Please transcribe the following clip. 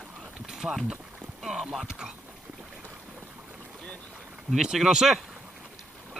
Ale tu twardo. O matko. 200 groszy?